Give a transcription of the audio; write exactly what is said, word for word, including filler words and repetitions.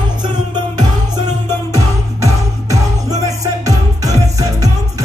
Son un bombón, son un bombón, bom, bom. Mueve ese bom, mueve ese bom.